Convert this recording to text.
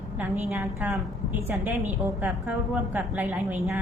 หลังมีงานทำดิฉันได้มีโอกาสเข้าร่วมกับหลาย ๆ หน่วยงาน